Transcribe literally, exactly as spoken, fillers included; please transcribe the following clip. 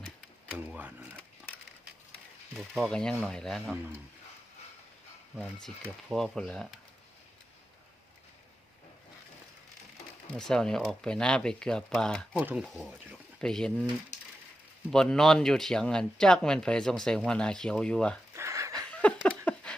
จังหวะนั่นแหละ บ่พอกันยังหน่อยแล้วเนาะ อืม ว่ามันสิเกือบพอพุ่นละเมื่อเช้านี่ออกไปหน้าไปเกลือปลา โอ้ต้องพอจ้ะดอก ไปเห็นบอนนอนอยู่เถียงกันจักแม่นไผสงสัยหัวหน้าเขียวอยู่ว่ะ